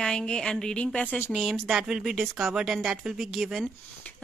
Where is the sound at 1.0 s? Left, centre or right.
Left.